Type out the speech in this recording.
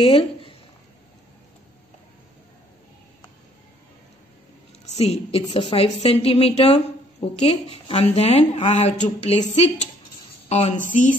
See, it's a 5 centimeter. Okay, and then I have to place it on C.